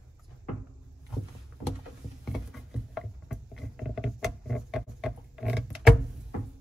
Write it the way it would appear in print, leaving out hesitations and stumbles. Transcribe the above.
(no speech)